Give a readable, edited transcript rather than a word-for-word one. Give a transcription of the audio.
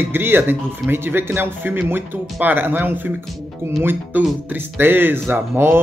Alegria dentro do filme. A gente vê que não é um filme muito não é um filme com muito tristeza,